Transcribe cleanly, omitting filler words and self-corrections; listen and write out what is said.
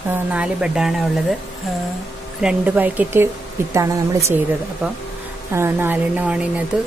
4 ബെഡാണ് ഉള്ളത്. 2 പാക്കറ്റ് വിത്താണ് നമ്മൾ ചെയ്തത്. അപ്പോൾ 4 എണ്ണമാണ് ഇതിനകത്ത്.